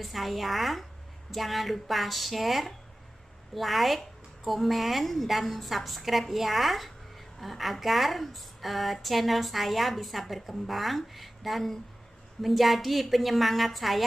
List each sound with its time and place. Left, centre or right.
0.0 s a woman's voice: centre